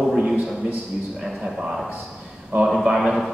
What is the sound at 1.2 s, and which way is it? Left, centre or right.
Speech, centre.